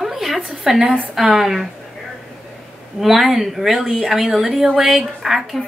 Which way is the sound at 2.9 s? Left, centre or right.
Centre.